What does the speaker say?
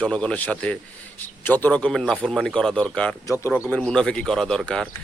জনগণের সাথে যত রকমের নাফরমানি করা দরকার, যত রকমের মুনাফেকি করা দরকার,